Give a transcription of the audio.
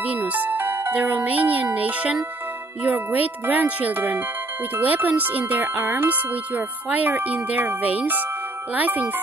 Venus, the Romanian nation, your great-grandchildren, with weapons in their arms, with your fire in their veins, life in